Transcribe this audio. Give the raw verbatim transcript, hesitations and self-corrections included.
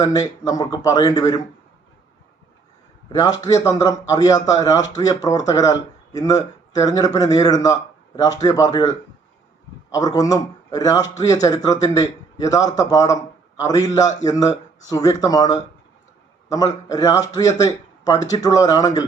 തന്നെ നമുക്ക് പറയേണ്ടി വരും. രാഷ്ട്രീയ തന്ത്രം അറിയാത്ത രാഷ്ട്രീയ പ്രവർത്തകരാൽ ഇന്ന് തെരഞ്ഞെടുപ്പിനെ നേരിടുന്ന രാഷ്ട്രീയ പാർട്ടികൾ, അവർക്കൊന്നും രാഷ്ട്രീയ ചരിത്രത്തിന്റെ യഥാർത്ഥ പാഠം അറിയില്ല എന്ന് സുവ്യക്തമാണ്. നമ്മൾ രാഷ്ട്രീയത്തെ പഠിച്ചിട്ടുള്ളവരാണെങ്കിൽ.